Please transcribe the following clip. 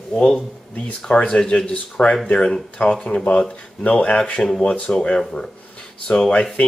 All these cards I just described, they're talking about no action whatsoever. So I think.